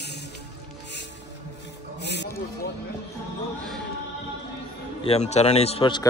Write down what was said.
ये हम चरण स्पर्श कर।